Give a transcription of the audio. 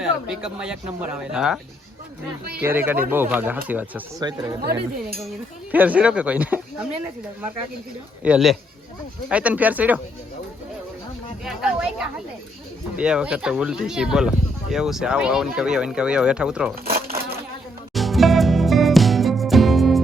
પિકઅપમાં એક નંબર આવે. હા, કેરી કાઢી બહુ ભાગે, સાચી વાત છે. સોયત્રે ફેર સીડ્યો કે કોઈને? અમને નથી, મારા કાકીને સીડ્યો. એ લે, આઈ તને ફેર સીડ્યો બે વખત તો ઉલટી છે. બોલો, એવું છે. આવો આવો ને કે વયો, કે વયો, હેઠા ઉતરો.